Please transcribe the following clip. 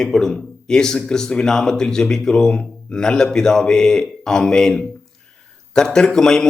இயேசு கிறிஸ்துவின் நாமத்தில் ஜெபிக்கிறோம் நல்ல பிதாவே, ஆமேன். கர்த்தருக்கு மகிமை.